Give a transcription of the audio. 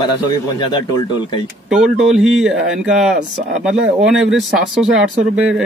1200 भी पहुंच जाता टोल का ही। टोल ही इनका मतलब ऑन एवरेज 700 से 800 रुपए।